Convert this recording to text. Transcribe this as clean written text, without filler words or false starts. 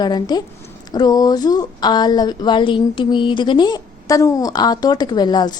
అంటే రోజు వాళ్ళ ఇంటి మీదుగానే తను ఆ తోటకి వెళ్ళాల్సి.